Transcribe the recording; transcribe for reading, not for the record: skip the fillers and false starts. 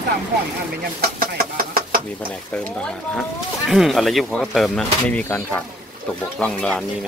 สามหอยอ่านเป็นยำตับไข่บ้าง มีแผนกเติมต่างหากนะฮะ อะไรยุบเขาก็เติมนะ ไม่มีการขาดตกบกพร่องร้านนี้นะ